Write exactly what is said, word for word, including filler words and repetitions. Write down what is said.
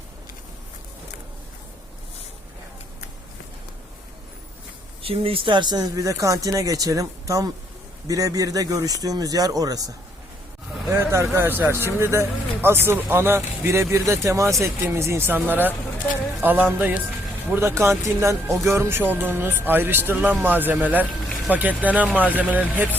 Şimdi isterseniz bir de kantine geçelim. Tam birebir de görüştüğümüz yer orası. Evet arkadaşlar, şimdi de asıl ana birebir de temas ettiğimiz insanlara alandayız. Burada kantinden o görmüş olduğunuz ayrıştırılan malzemeler, paketlenen malzemelerin hepsi